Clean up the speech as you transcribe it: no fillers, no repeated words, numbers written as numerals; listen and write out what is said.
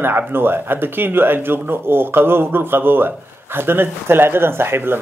Cabno waay. Hadda Kenya aan joogno oo qabow, dhul qabowa, haddana talaagadan saaxiib la.